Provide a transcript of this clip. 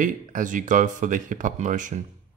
As you go for the hip up motion.